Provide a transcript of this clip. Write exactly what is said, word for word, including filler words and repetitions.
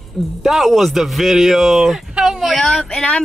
That was the video. Oh my Yup, and I'm